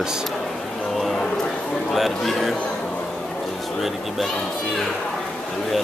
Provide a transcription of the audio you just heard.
Glad to be here. Just ready to get back on the field. We had